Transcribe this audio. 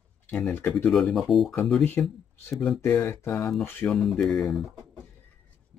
En el capítulo Alemapu Buscando Origen se plantea esta noción de